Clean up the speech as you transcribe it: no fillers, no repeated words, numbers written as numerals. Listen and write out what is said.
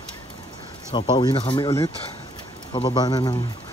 So, pauwi na kami ulit. Pababa na ng